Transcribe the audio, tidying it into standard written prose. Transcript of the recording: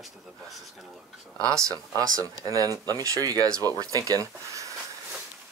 Rest of the bus is going to look. So. Awesome, awesome. And then let me show you guys what we're thinking.